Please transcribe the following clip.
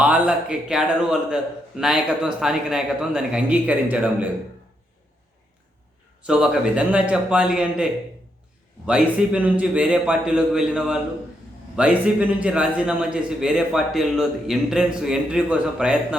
వాళ్ళ క్యాడరు, వాళ్ళ నాయకత్వం, స్థానిక నాయకత్వం దానికి అంగీకరించడం లేదు. సో ఒక విధంగా చెప్పాలి అంటే వైసీపీ నుంచి వేరే పార్టీలోకి వెళ్ళిన వాళ్ళు, వైసీపీ నుంచి రాజీనామా చేసి వేరే పార్టీల్లో ఎంట్రీ కోసం ప్రయత్నాలు.